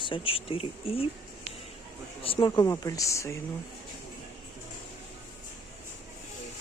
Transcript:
54 і смаком апельсину.